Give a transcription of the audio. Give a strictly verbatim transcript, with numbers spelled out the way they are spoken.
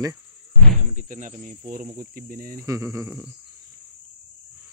නේ. කෑමට ඉතන අර මේ පෝර මොකුත් තිබ්බේ නෑනේ. හ්ම් හ්ම් හ්ම්.